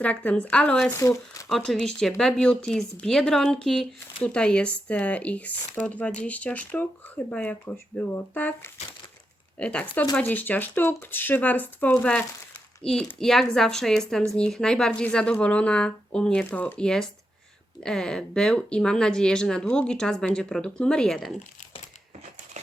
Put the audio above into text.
Ekstraktem z aloesu, oczywiście BeBeauty z Biedronki. Tutaj jest ich 120 sztuk, chyba jakoś było tak. Tak, 120 sztuk, trzywarstwowe i jak zawsze jestem z nich najbardziej zadowolona. U mnie to jest, był i mam nadzieję, że na długi czas będzie produkt numer 1.